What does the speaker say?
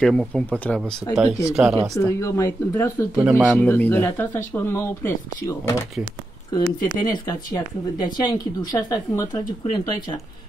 Că eu mă pun pe treabă să tai Hai, du-te, du-te, scara asta. Că eu mai vreau să termin Până mai am și lumină. Găleata asta și pe urmă mă opresc și eu. Ok. Că înțepenesc aceea, că de aceea închid ușa asta, că mă trage curentul aici.